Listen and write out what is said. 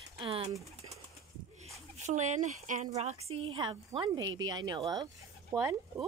Flynn and Roxy have one baby I know of. One?